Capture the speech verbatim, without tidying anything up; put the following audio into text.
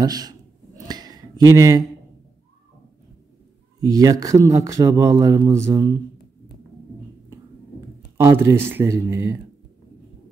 Yine yakın akrabalarımızın adreslerini.